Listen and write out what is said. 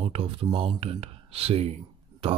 Out of the mountain, saying,